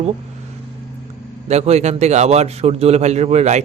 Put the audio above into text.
দেখো এখান থেকে আবার সূর্য বলে ফাইলটার উপরে রাইট।